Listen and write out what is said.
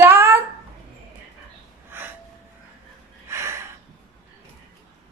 That.